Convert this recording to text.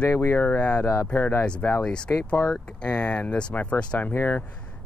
Today we are at Paradise Valley Skatepark, and this is my first time here.